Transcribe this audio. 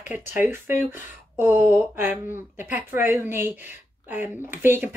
Tofu or the pepperoni, vegan.